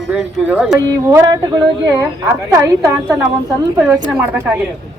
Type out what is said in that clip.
ಬೇಡಿಕೆಗಳ ಈ ಹೋರಾಟಗಳಿಗೆ ಅರ್ಥ ಐತಾ ಅಂತ ನಾವೊಂದ್ ಸ್ವಲ್ಪ ಯೋಚನೆ ಮಾಡ್ಬೇಕಾಗಿದೆ.